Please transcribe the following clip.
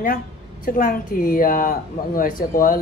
Nhá. Chức năng thì mọi người sẽ có.